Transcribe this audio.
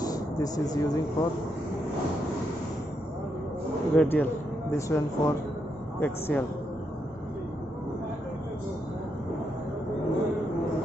This is using for radial, this one for axial.